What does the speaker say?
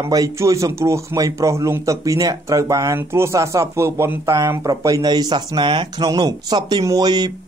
ដើម្បីជួយសង្គ្រោះក្មេងប្រុសលង់ទឹកពីរនាក់ត្រូវបានគ្រួសារសពធ្វើបុណ្យតាមប្រពៃណីសាសនាក្នុងនោះសពទី1។